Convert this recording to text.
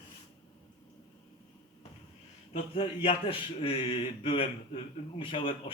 Ja też byłem, musiałem.